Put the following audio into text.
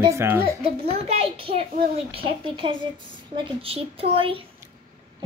The blue guy can't really kick because it's like a cheap toy.